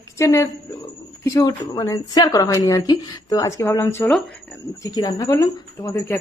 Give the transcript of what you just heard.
কিচেনের কিছু মানে শেয়ার করা হয়নি আর কি। তো আজকে ভাবলাম চলো কী কী রান্না করলাম তোমাদেরকে।